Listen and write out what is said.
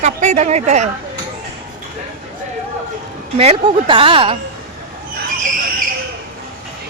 ಕಪ್ಪೆ ಇದ್ದಂಗೆ ಐತೆ. ಮೇಲ್ಕ್ ಹೋಗುತ್ತಾ?